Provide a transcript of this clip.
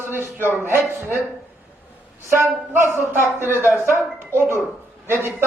İstiyorum hepsinin. Sen nasıl takdir edersen odur dedikten.